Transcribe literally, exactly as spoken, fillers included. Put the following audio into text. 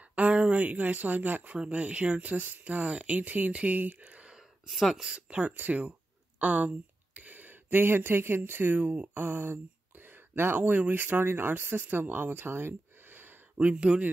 Alright, you guys, so I'm back for a minute here. Just, uh, A T and T sucks part two. Um, they had taken to, um, not only restarting our system all the time, rebooting